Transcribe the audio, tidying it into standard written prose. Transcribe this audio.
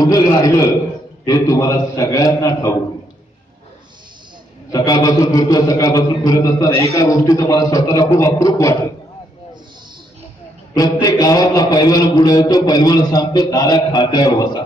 उभं राहिलं हे तुम्हाला सगळ्यांना ठाऊक आहे. सकाळपासून फिरतो, सकाळपासून फिरत असताना एका गोष्टीचं मला स्वतःला खूप अप्रूप वाटलं. प्रत्येक गावातला पैलवान पुढे येतो, पैलवान सांगतो, दादा खांद्यावर बसा.